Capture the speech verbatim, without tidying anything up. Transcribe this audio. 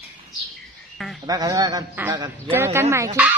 ได้กันได้กันได้กัน เจอกันใหม่คลิป